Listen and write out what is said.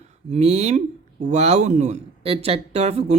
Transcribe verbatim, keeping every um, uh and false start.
মিম, wow, নুন, এই চারটে হরফে গুণ।